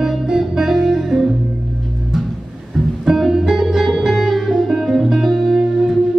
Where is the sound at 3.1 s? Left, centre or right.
Centre.